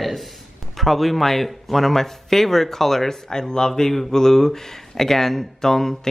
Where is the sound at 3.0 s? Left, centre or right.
Left.